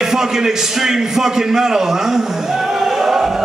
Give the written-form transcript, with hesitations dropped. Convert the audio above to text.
Fucking extreme fucking metal, huh?